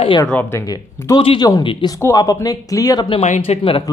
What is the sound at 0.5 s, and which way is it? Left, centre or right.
Speech, left.